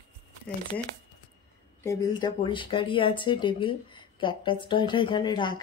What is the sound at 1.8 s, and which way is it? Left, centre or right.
Speech, centre.